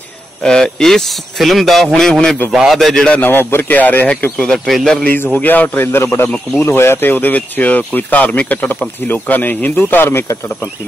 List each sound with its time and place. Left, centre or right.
0.4 s speech: centre
2.5 s a man's voice: centre
2.8 s speech: centre
3.2 s speech: left
4.4 s speech: centre
5.0 s speech: left